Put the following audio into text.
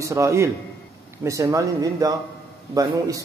Israil, me selman li vinn dan Banou